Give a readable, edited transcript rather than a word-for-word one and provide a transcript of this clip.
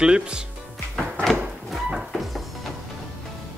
Clips.